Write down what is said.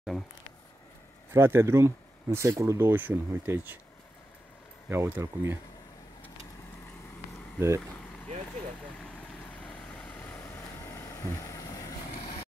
Seama. Frate, drum în secolul 21, uite aici. Ia uite-l cum e. De...